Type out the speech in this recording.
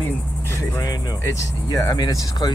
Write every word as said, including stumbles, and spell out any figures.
I mean, It's brand new. It's, yeah, I mean, it's as close.